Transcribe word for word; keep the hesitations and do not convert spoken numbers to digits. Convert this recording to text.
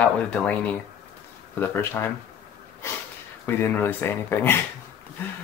Out with Delaney for the first time. We didn't really say anything.